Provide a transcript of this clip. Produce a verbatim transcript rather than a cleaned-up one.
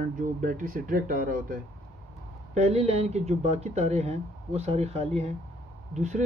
जो बैटरी से डायरेक्ट आ रहा होता है। पहली लाइन के जो बाकी तारे हैं वो सारे खाली हैं। दूसरे।